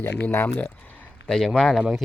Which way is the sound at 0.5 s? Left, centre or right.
Centre.